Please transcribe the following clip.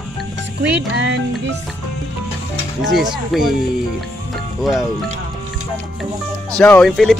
Squid and this. This is squid. Wow. So, in Philippines,